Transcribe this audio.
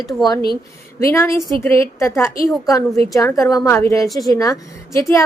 Warning વિનાની cigarette તથા ઈ હુક્કાનું વેચાણ કરવામાં આવી રહેલ છે, જેથી આ.